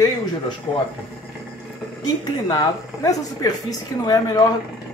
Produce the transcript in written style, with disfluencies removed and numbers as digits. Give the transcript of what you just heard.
O giroscópio inclinado nessa superfície que não é a melhor.